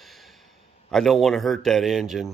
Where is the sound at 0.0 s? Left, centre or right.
Centre.